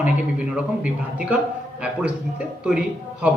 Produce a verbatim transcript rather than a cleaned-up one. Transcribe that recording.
অনেকে বিভিন্ন রকম বিভ্রান্তিকর পরিস্থিতিতে তৈরি হবে।